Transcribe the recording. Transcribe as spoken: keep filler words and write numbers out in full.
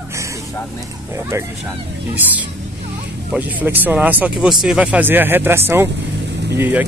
Fechado, né? É, pega. Fechado. Isso. Pode flexionar, só que você vai fazer a retração e